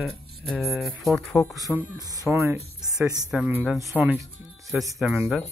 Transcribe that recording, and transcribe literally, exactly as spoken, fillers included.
E, Ford Focus'un Sony ses sisteminden, Sony ses sisteminden.